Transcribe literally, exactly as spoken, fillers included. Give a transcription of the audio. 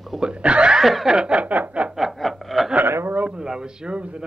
I never opened it. I was sure it was the